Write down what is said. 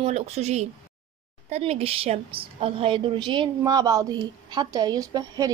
والأكسجين. تدمج الشمس الهيدروجين مع بعضه حتى يصبح هيليوم.